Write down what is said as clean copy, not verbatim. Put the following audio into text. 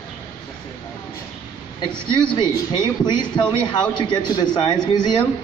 Excuse me, can you please tell me how to get to the Science Museum?